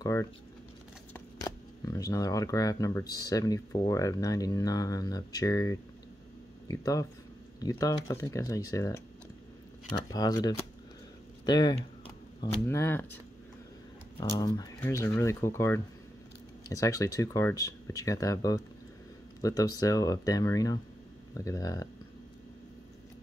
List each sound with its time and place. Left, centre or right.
0.0 s speech: centre
10.1 s speech: centre
14.4 s speech: centre